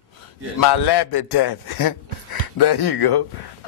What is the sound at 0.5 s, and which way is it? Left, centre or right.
Speech, left.